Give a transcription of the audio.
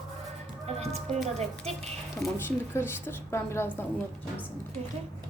Evet, bunu da döktük. Tamam, şimdi karıştır. Ben biraz daha un atacağım sana. Hı.